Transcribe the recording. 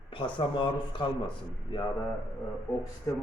Pasa maruz kalmasın ya da oksite.